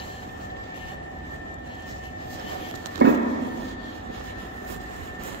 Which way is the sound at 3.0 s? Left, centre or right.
Right.